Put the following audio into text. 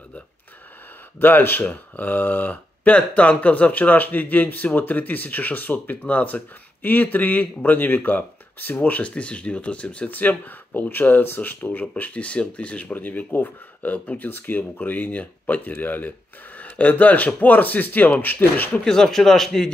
Да. Дальше. 5 танков за вчерашний день, всего 3615. И 3 броневика, всего 6977. Получается, что уже почти 7000 броневиков путинские в Украине потеряли. Дальше, по арт-системам 4 штуки за вчерашний.